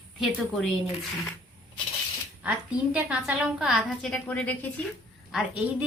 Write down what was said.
থেতো করে এনেছি। আর 3টে কাঁচা লঙ্কা আধা চেরা করে রেখেছি। আর এই